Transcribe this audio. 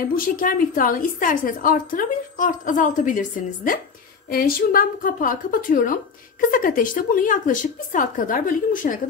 Bu şeker miktarını isterseniz arttırabilir, azaltabilirsiniz de. Şimdi ben bu kapağı kapatıyorum. Kısık ateşte bunu yaklaşık bir saat kadar böyle yumuşayana kadar.